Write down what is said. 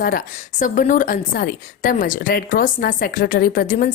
સબ્બનૂર અંસારી તેમજ રેડક્રોસના સેક્રેટરી પ્રદ્યુમન.